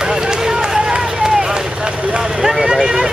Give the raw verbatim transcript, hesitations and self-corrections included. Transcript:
Dale, dale.